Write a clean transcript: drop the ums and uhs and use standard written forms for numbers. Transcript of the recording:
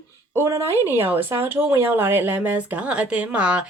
အိုနာနာရဲ့နေရာကိုအစားထိုးဝင်ရောက်လာတဲ့လမ်မန်စ်ကအသင်းမှာ